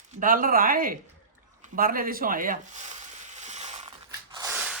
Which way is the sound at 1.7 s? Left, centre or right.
Right.